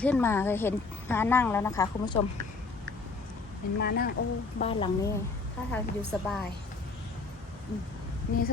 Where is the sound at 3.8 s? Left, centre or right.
Left.